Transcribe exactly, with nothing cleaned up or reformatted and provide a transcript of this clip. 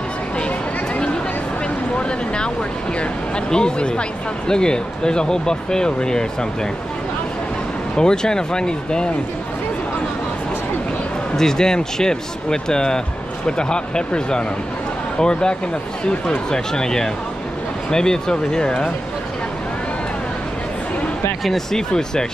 This place. I mean, you can spend more than an hour here and always Easily. Find something. Look at it. There's a whole buffet over here or something. But we're trying to find these damn these damn chips with the with the hot peppers on them. Oh, we're back in the seafood section again. Maybe it's over here, huh? Back in the seafood section.